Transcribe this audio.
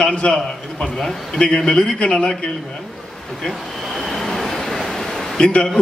டான்ஸா இது பண்றேன். நீங்க இந்த லிரிக்கை நல்லா கேளுங்க. ஓகே. இந்த.